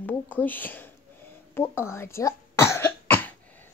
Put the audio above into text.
Bu kuş bu ağaca.